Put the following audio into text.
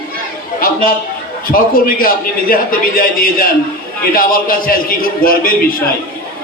আপনার সহকর্মীকে আপনি নিজে হাতে বিদায় দিয়ে যান, এটা আমার কাছে আজকে খুব গর্বের বিষয়।